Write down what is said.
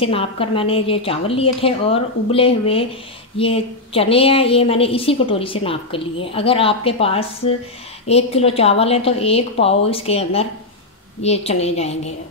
नाप कर मैंने ये चावल लिए थे और उबले हुए ये चने हैं, ये मैंने इसी कटोरी से नाप कर लिए। अगर आपके पास 1 किलो चावल है तो 1 पाव इसके अंदर ये चने जाएंगे।